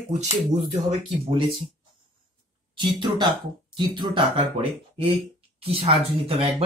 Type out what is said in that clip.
গুছিয়ে বুঝতে হবে কি বলেছে। চিত্রটা আঁকো, চিত্রটা আঁকার পরে এ কি সাহায্য নিতে হবে একবার।